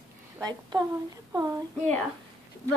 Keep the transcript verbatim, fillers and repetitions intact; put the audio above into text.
Like, bye, bye. Yeah.